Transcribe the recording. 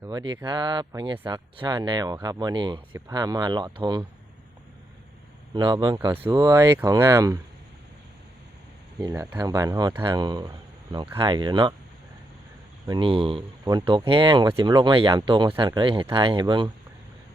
สวัสดีครับพญศักดิ์ Channel ครับวันนี้สิพามาเลาะทง เลาะเบิ่งเขาสวยเขางาม นี่แหละทางบ้านเฮาทาง หนองคายอยู่แล้วเนาะ วันนี้ฝนตกแห้งว่าสิมาลงมายามตรงว่าสั่นก็เลยให้ทายให้เบิ่ง